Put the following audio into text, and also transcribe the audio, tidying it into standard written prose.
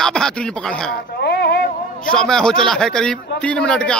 बेहतरीन पकड़ है। समय हो चला है करीब 3 मिनट के।